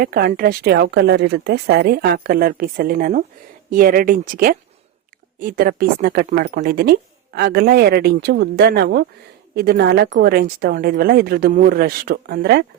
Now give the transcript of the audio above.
Contrast ಯಾವ colour ಇರುತ್ತೆ ಸ್ಯಾರಿ, ಆ ಕಲರ್ ಪೀಸಲ್ಲಿ ನಾನು 2 ಇಂಚ್ಗೆ ಈ ಥರ ಪೀಸ್ನ ಕಟ್ ಮಾಡ್ಕೊಂಡಿದ್ದೀನಿ. ಅಗಲ 2 ಇಂಚು, ಉದ್ದ ನಾವು ಇದು 4.5 ಇಂಚ್ ತೊಗೊಂಡಿದ್ವಲ್ಲ, ಇದ್ರದ್ದು 3ರಷ್ಟು, ಅಂದರೆ.